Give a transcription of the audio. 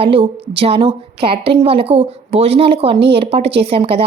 వాళ్ళు జాను, క్యాటరింగ్ వాళ్లకు భోజనాలకు అన్నీ ఏర్పాటు చేశాం కదా.